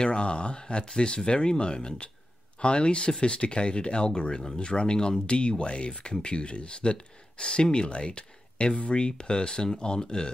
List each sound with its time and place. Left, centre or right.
0.0 s speech: left